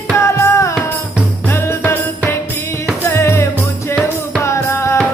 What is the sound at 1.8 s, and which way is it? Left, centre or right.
Music, left.